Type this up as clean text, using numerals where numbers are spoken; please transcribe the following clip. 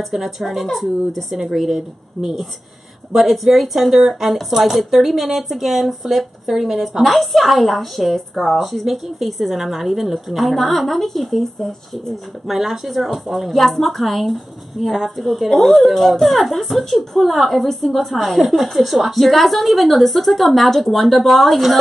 It's going to turn into disintegrated meat. But it's very tender. And so I did 30 minutes again, flip, 30 minutes. Pop. Nice your eyelashes, girl. She's making faces and I'm not even looking at her. I'm not making faces. She is. My lashes are all falling out. Yeah, small kind. Yeah. I have to go get it refilled. Oh, look at that. That's what you pull out every single time. My dishwasher. You guys don't even know. This looks like a magic wonder ball. You know,